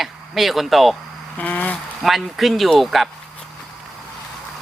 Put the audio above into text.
ไม่ใช่คนโต มันขึ้นอยู่กับ